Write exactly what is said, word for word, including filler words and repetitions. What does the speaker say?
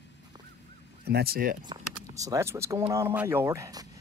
And that's it. So that's what's going on in my yard.